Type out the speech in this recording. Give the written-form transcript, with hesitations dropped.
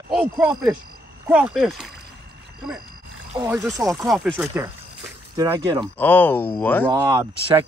Oh, crawfish, crawfish. Come here. Oh, I just saw a crawfish right there. Did I get him? Oh, what? Rob, check.